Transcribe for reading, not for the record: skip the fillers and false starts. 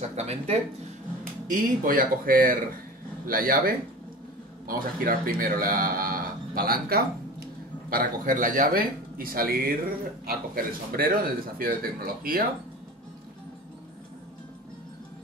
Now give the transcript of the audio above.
Exactamente. Y voy a coger la llave. Vamos a girar primero la palanca para coger la llave y salir a coger el sombrero en el desafío de tecnología.